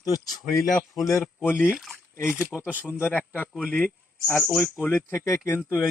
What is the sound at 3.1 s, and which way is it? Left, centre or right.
Speech, left.